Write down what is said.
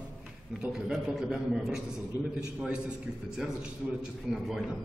на Тотлебен. Тотлебен му я връща с думите, че той е истински офицер, зачитал е честта на война.